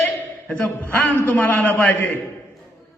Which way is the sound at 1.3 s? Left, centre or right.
Left.